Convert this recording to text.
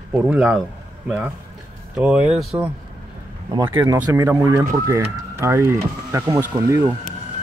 Por un lado, ¿verdad? Todo eso. Nomás que no se mira muy bien porque ahí está como escondido.